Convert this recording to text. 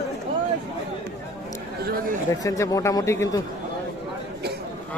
দেখছেন যে মোটামুটি কিন্তু।